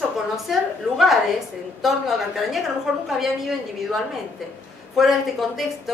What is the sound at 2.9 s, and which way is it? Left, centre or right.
Speech, centre.